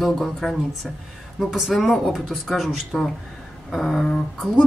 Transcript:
Долго он хранится. Но по своему опыту скажу, что